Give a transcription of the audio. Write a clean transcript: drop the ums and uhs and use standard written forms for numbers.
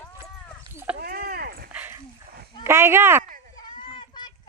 काय ग?